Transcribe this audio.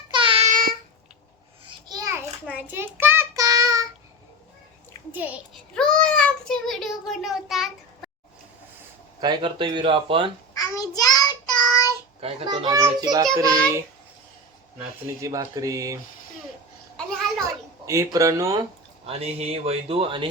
काका, हे आहेत माझे काका, जे रोज आमचे व्हिडिओ बनवतात. काय करतोय वीरू आपण? आम्ही जेवतोय. काय खातो? नागलीची बघा आमचं भाकरी, नाचणीची भाकरी. आणि हा लॉलीपॉप. ही प्रणू आणि ही वैदू आणि.